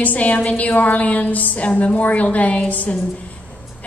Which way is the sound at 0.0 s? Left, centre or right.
Left.